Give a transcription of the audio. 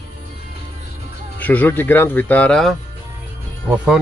Suzuki Grand Vitara, οθόνη.